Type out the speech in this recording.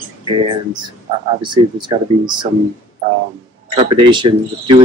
And obviously there's got to be some trepidation with doing.